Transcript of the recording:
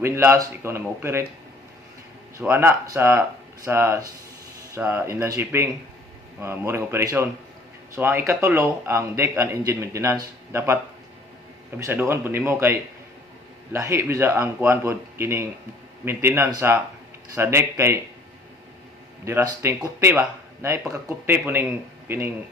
Windlass, ikaw na mo-operate. So ana sa inland shipping, mooring operation. So ang ikatulo, ang deck and engine maintenance. Dapat kabisadoon pud nimo kay lahi bisa ang kuan pod kining maintenance sa deck kay derusting, kuti ba, naay pagkakuti po ning kining.